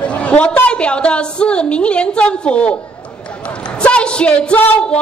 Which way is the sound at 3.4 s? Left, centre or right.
Left.